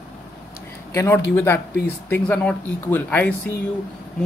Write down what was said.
Cannot give you that peace. Things are not equal. I see you.